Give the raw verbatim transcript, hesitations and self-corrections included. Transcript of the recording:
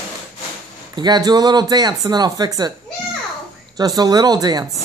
You gotta do a little dance and then I'll fix it. No. Just a little dance.